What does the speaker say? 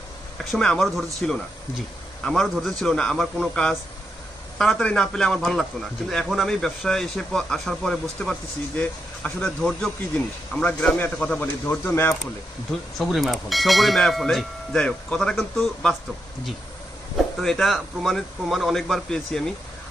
একসময় আমারও ধৈর্য ছিল না। আমারও ধৈর্য ছিল না, আমার কোনো কাজ তাড়াতাড়ি না পেলে আমার ভালো লাগতো না। কিন্তু এখন আমি ব্যবসায় আসার পরে বুঝতে পারতেছি যে আসলে ধৈর্য কি জিনিস। আমরা গ্রামে একটা কথা বলি, ধৈর্য মেয়া ফলে, সবুরে মেয়া ফলে। সবুরে মেয়া ফলে। যাই হোক, কথাটা কিন্তু বাস্তব। তো এটা প্রমাণ অনেকবার পেয়েছি আমি।